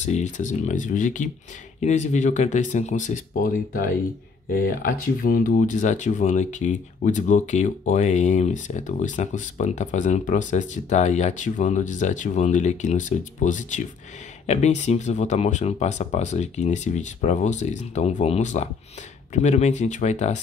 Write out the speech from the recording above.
Vocês, trazendo mais vídeo aqui. E nesse vídeo eu quero estar ensinando como vocês podem estar aí ativando ou desativando aqui o desbloqueio OEM, certo? Eu vou ensinar como vocês podem estar fazendo o processo de estar aí ativando ou desativando ele aqui no seu dispositivo. É bem simples, eu vou estar mostrando passo a passo aqui nesse vídeo para vocês. Então vamos lá. Primeiramente a gente vai estar